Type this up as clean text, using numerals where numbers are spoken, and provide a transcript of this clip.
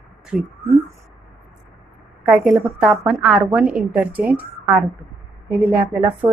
three. काय केलं फक्त आपण? R1 interchange R2 हे दिलं आहे आपल्याला. फर्स्ट.